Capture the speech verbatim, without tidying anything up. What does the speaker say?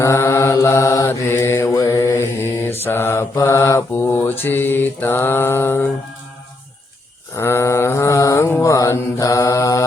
าลาเทเวหิสัพพะปูชิตัง อาหังวันทา